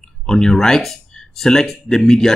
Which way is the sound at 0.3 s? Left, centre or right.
Centre.